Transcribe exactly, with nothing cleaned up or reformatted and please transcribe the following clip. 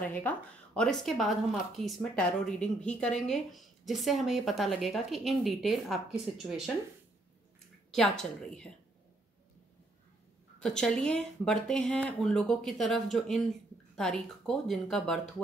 रहेगा। और इसके बाद हम आपकी इसमें टैरो रीडिंग भी करेंगे, जिससे हमें ये पता लगेगा कि इन डिटेल आपकी सिचुएशन क्या चल रही है। तो चलिए बढ़ते हैं उन लोगों की तरफ जो इन तारीख को जिनका बर्थ हुआ।